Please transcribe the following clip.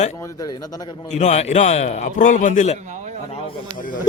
ಇನ್ನೂ ಅಪ್ರೂವಲ್ ಬಂದಿಲ್ಲ.